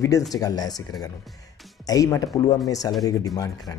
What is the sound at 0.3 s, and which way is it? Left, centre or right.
Speech, centre.